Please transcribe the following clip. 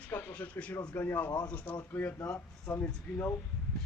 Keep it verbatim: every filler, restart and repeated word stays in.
Troszeczkę się rozganiała, została tylko jedna, samiec zginął.